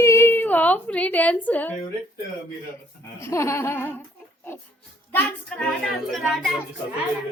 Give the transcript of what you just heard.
Wow, free dance. Favourite mirror. Dance करा, dance करा, dance करा.